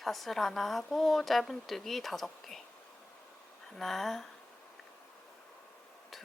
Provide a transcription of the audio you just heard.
사슬 하나 하고 짧은뜨기 5개. 하나,